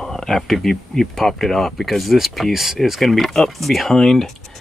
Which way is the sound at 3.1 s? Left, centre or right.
Centre.